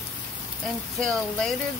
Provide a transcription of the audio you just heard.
Until later.